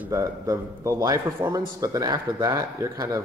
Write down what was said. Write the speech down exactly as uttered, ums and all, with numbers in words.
The, the, the live performance, but then after that, you're kind of